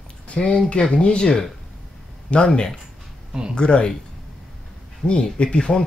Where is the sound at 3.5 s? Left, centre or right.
Left.